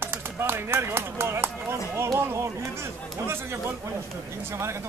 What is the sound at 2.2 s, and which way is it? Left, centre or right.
Speech, right.